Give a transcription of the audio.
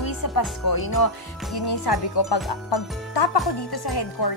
Sa Pasko, yun yung sabi ko, pag tapa ko dito sa headquarters,